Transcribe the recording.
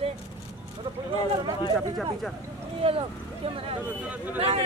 पीछा पीछा पीछा।